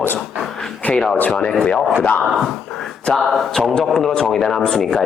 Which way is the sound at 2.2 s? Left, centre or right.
Centre.